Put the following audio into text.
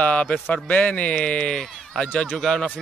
Per far bene a già giocare una finale.